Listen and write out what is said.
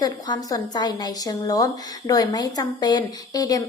กิดความสนใจในเชิงลบ โดยไม่จำเป็น ADMA